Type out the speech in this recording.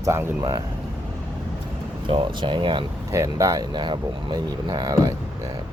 สร้างขึ้นมา ก็ใช้งานแทนได้นะครับผมไม่มีปัญหาอะไรนะครับ